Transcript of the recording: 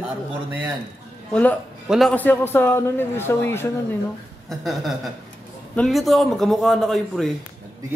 Arbor na yan. Wala kasi ako sa ano ni sa Wish nun eh, no? Nalilito ako, magkamukha na kayo, pre. Nagbigay.